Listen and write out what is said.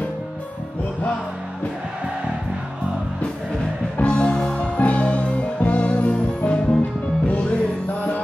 কোথায়? ওরে তারা।